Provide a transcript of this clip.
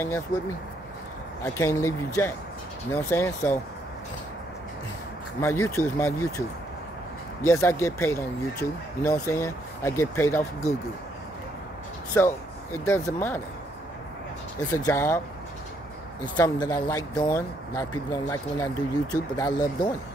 Else with me, I can't leave you jack. You know what I'm saying? So my YouTube is my YouTube. Yes, I get paid on YouTube. You know what I'm saying? I get paid off of Google. So it doesn't matter. It's a job. It's something that I like doing. A lot of people don't like when I do YouTube, but I love doing it.